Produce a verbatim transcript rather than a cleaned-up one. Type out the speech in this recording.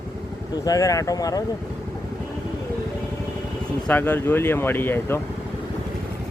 સુસાગર આંટો મારો છો? સુસાગર જોઈ લઈએ, મળી જાય તો.